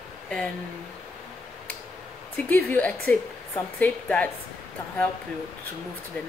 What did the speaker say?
And to give you a tip, some tip that can help you to move to the